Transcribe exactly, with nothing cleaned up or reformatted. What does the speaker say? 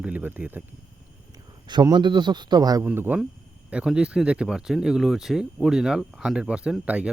Delivery দিয়ে থাকি। সম্মানিত দর্শক শ্রোতা ভাই বন্ধুগণ, এখন যে স্ক্রিনে দেখতে পাচ্ছেন এগুলো হচ্ছে original hundred percent tiger.